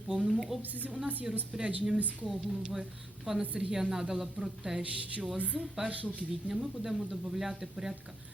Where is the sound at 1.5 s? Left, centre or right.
Centre.